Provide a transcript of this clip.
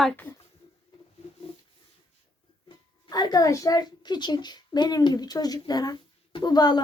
Arkadaşlar, küçük benim gibi çocuklara bu bağlama.